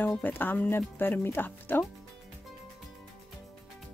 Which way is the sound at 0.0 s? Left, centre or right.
Left.